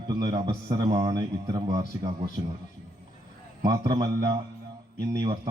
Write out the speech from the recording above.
കിട്ടുന്ന ഒരു അവസരമാണ് ഇത്തരം വാർഷികാഘോഷങ്ങൾ. മാത്രമല്ല, ഇന്ന് ഈ